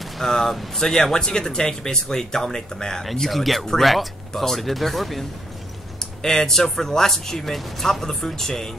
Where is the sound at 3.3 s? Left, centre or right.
Centre.